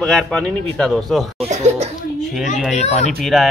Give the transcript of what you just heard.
बगैर पानी नहीं पीता दोस्तों। दोस्तों शेर जो है ये पानी पी रहा है।